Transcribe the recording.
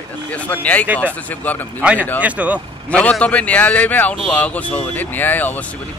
त्यसमा न्यायिक हस्तक्षेप गर्न मिल्दैन। यस्तो हो, जब तपाईँ न्यायालयमै आउनु भएको छ भने न्याय अवश्य पनि।